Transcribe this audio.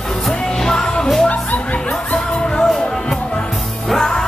Take my horse to the old town road. I'm gonna ride.